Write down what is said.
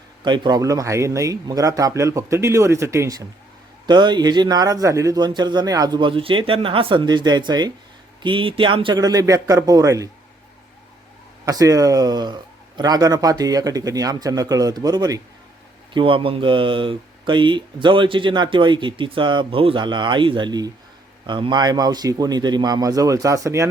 काही प्रॉब्लेम आहे नाही. मग राहतं आपल्याला फक्त डिलिव्हरीचं टेन्शन. तर हे जे नाराज झालेले दोन चार जण आहे आजूबाजूचे, त्यांना हा संदेश द्यायचा आहे की ते आमच्याकडे लय बेकार पाहू राहिले, असे रागानं पाहते एका ठिकाणी आमच्या नकळत, बरोबर आहे. किंवा मग काही जवळचे जे नातेवाईक आहे, तिचा भाऊ झाला, आई झाली, माय मावशी, कोणीतरी मामा जवळचा असं.